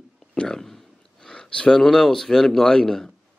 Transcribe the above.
نعم. سفيان هنا وسفيان بن عيينة.